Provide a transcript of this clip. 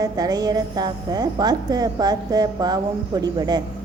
தடையற தாக்க பார்க்க பார்க்க பாவம் பொடிபட.